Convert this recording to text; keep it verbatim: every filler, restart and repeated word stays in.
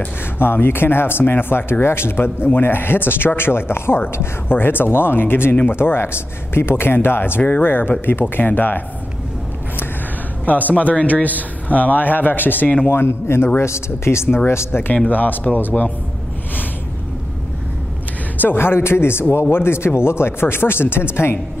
Um, you can have some anaphylactic reactions, but when it hits a structure like the heart or it hits a lung and gives you a pneumothorax, people can die. It's very rare, but people can die. Uh, some other injuries. Um, I have actually seen one in the wrist, a piece in the wrist that came to the hospital as well. So how do we treat these? Well, what do these people look like first? First, intense pain.